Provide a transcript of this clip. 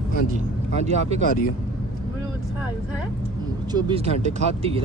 हाँ जी, हाँ जी, आप ही खा रही हो? अमरूद खा रही हूँ। 24 घंटे खाती ही।